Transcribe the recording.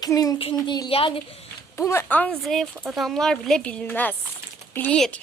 Mümkün değil. Yani bunu en zayıf adamlar bile bilmez. Bilir.